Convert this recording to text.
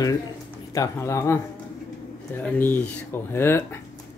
Ta hna la. Ani ko he.